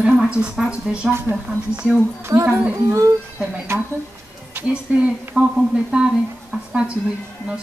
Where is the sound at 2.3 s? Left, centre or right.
Right.